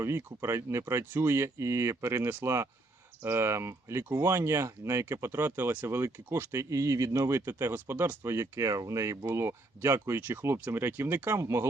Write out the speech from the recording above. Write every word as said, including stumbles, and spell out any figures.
Віку, пра- не працює і перенесла ем, лікування, на яке потратилися великі кошти, і їй відновити те господарство, яке в неї було, дякуючи хлопцям-рятівникам, могло.